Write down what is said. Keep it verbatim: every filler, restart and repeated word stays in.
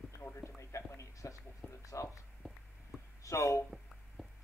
in order to make that money accessible to themselves. So.